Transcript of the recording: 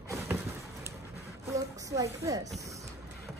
Looks like this.